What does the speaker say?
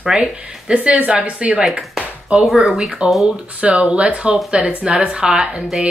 Right? This is obviously like over a week old, so let's hope that it's not as hot and they